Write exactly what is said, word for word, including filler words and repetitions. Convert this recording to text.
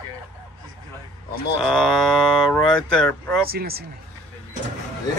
Almost. Uh, right there. Oh. Сильно, сильно.